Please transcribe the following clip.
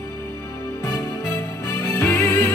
You.